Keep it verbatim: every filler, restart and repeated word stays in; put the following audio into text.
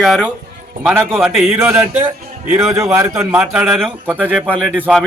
గారు మనకు అంటే ఈ రోజు అంటే ఈ రోజు వారితో మాట్లాడాను కొత్త జైపాల్ రెడ్డి స్వామి.